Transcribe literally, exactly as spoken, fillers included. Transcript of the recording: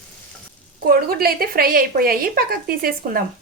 కోడిగుడ్లు అయితే ఫ్రై అయిపోయాయి, పక్కకు తీసేసుకుందాం.